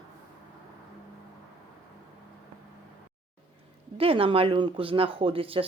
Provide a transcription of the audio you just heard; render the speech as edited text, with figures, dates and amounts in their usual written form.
Де на малюнку знаходиться